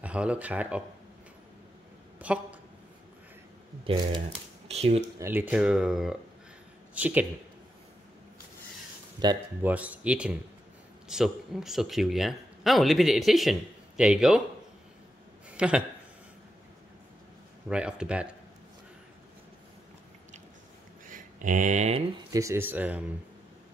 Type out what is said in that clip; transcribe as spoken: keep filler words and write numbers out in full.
A holo card of Pork, the cute little chicken that was eaten. So so cute, yeah. Oh, limited edition. There you go. Right off the bat. And this is um.